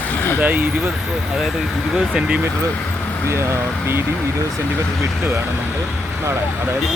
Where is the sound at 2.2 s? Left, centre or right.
Right.